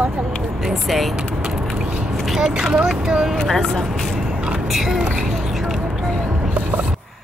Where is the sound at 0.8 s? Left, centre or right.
Centre.